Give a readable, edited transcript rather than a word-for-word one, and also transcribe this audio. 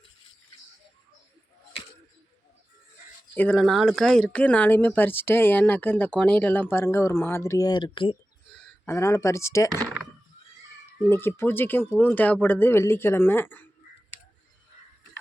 இதில் 4 காய் இருக்குது, நாளையுமே பறிச்சுட்டேன். ஏன்னாக்கா இந்த கொனையிலெல்லாம் பாருங்கள் ஒரு மாதிரியாக இருக்குது, அதனால் பறிச்சுட்டேன். இன்றைக்கி பூஜைக்கும் பூவும் தேவைப்படுது, வெள்ளிக்கிழமை.